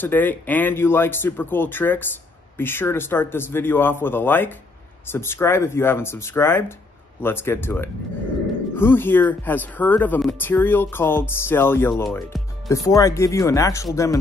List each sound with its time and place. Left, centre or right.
0.0 s speech: centre